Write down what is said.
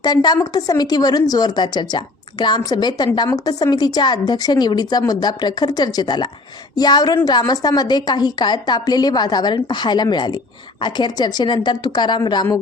तंटामुक्त समितीवरून जोरदार चर्चा. ग्रामसभेत तंटामुक्त समितीच्या अध्यक्ष निवडीचा मुद्दा प्रखर चर्चेत आला. यावरून ग्रामस्थांमध्ये काही काळ तापलेले वातावरण पाहायला मिळाले. अखेर चर्चेनंतर तुकाराम रामू.